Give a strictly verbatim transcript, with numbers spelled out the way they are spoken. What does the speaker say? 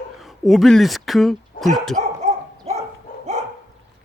오벨리스크 굴뚝.